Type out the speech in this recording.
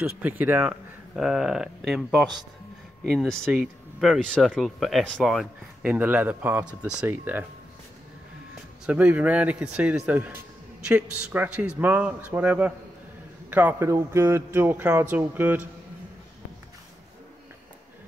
Just pick it out, embossed in the seat, very subtle, but S-line in the leather part of the seat there. So moving around, you can see there's no chips, scratches, marks, whatever. Carpet all good, door cards all good.